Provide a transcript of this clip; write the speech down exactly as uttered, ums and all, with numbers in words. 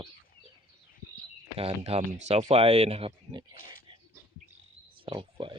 การทำเสาไฟนะครับนี่ เสาไฟ